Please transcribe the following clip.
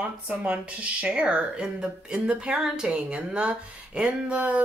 Want someone to share in the parenting, in the